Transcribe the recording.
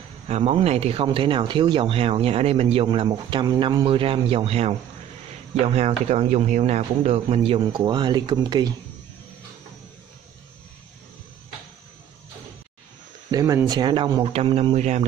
Món này thì không thể nào thiếu dầu hào nha. Ở đây mình dùng là 150g dầu hào. Dầu hào thì các bạn dùng hiệu nào cũng được, mình dùng của Lee Kum Kee. Để mình sẽ đông 150g.